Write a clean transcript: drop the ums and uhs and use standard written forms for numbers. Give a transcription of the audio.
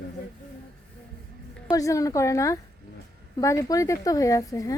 পরিচালনা করে না, বাড়ি পরিত্যক্ত হয়ে আছে। হ্যাঁ।